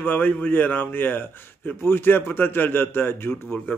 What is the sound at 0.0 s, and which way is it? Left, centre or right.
Speech, left.